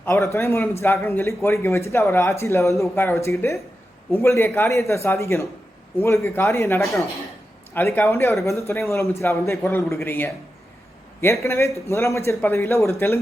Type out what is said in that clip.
அவரை துணை முதலமைச்சர் ஆக்கணும்னு சொல்லி கோரிக்கை வச்சுட்டு அவரை ஆட்சியில் வந்து உட்கார வச்சுக்கிட்டு உங்களுடைய காரியத்தை சாதிக்கணும், உங்களுக்கு காரியம் நடக்கணும், அதுக்காக வேண்டி அவருக்கு வந்து துணை முதலமைச்சராக வந்து குரல் கொடுக்குறீங்க. ஏற்கனவே முதலமைச்சர் பதவியில் ஒரு தெலுங்கு.